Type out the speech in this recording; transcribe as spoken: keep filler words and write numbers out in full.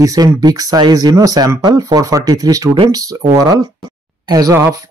Decent big size, you know, sample, four forty-three students overall. As of